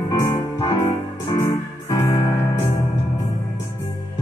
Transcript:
(no speech)